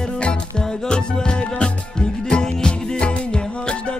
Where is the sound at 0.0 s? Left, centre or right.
Centre.